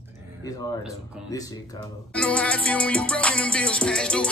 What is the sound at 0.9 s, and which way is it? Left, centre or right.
Speech, centre.